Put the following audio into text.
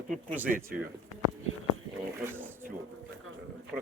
Тут позицію. Ось цю.